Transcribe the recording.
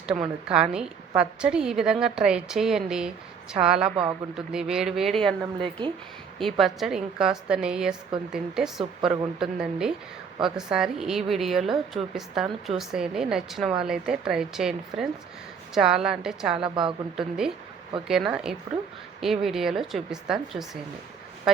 ఇష్టం ఉండదు. కానీ పచ్చడి ఈ విధంగా ట్రై చేయండి, చాలా బాగుంటుంది. వేడి వేడి అన్నంలోకి ఈ పచ్చడి ఇంకాస్త నెయ్యి వేసుకొని తింటే సూపర్గా ఉంటుందండి. ఒకసారి ఈ వీడియోలో చూపిస్తాను, చూసేయండి. నచ్చిన వాళ్ళైతే ట్రై చేయండి ఫ్రెండ్స్, చాలా అంటే చాలా బాగుంటుంది. ఓకేనా? ఇప్పుడు ఈ వీడియోలో చూపిస్తాను, చూసేయండి.